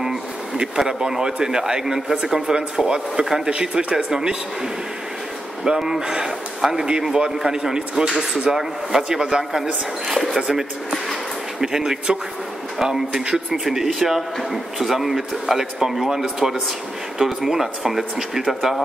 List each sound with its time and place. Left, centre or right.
0.6 s speech: centre
5.7 s speech: centre
11.6 s speech: centre